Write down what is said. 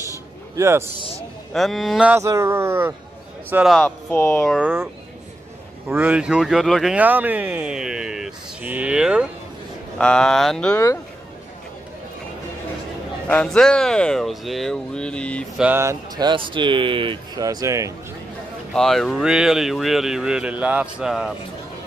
Yes, another setup for really cool, good looking armies here and there. They're really fantastic, I think. I really, really, really love them.